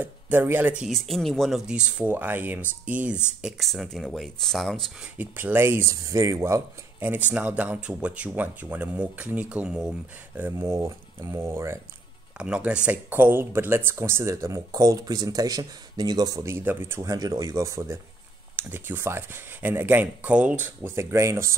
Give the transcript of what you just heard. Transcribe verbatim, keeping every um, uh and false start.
But the reality is any one of these four I E Ms is excellent in the way it sounds. It plays very well, and it's now down to what you want. You want a more clinical, more, uh, more, more. Uh, I'm not gonna say cold, but let's consider it a more cold presentation. Then you go for the E W two hundred or you go for the, the Q five. And again, cold with a grain of salt.